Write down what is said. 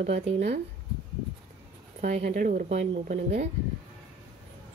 பார்த்தீங்கன்னா 500 ஒரு point move பண்ணுங்கள்.